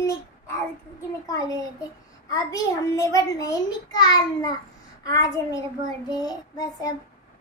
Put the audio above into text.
निकाल रहे थे, अभी हमने बट नहीं निकालना। आज है मेरा बर्थडे, बस अब।